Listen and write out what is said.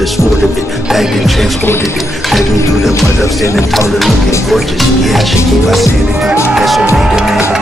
The sport of it, bagged and transported it. Dragged me through the mud, I'm standing tall and looking gorgeous. Yeah, I should keep my sanity. That's what made a man.